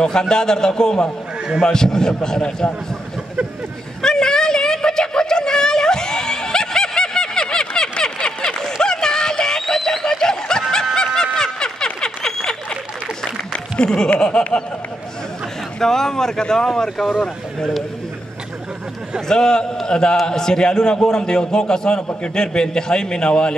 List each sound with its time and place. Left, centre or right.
0.0 s a man's voice: centre
4.0 s a sound: centre
10.0 s snicker: centre
11.3 s a sound: centre
14.2 s a man's voice: left
15.8 s a man's voice: centre
19.2 s a man's voice: centre